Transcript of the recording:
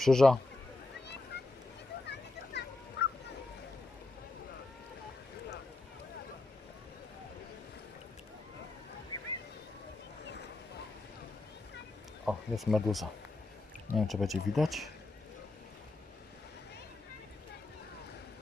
Krzyża. O, jest meduza. Nie wiem, czy będzie widać.